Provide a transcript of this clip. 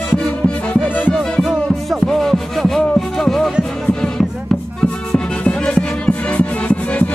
Sabor, sabor, sabor.